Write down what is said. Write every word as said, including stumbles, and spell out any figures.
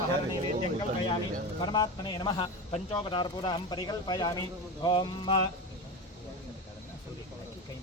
ನೈವೇದ್ಯಂ ಕಲ್ಪಯಾಮಿ. ಪರಮಾತ್ಮನೇ ನಮಃ. ಪಂಚೋಪಚಾರ ಪೂಜಾಂ ಪರಿಕಲ್ಪಯಾಮಿ. ಓಂ.